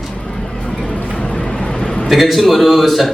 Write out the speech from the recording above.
തികച്ചും ഒരു.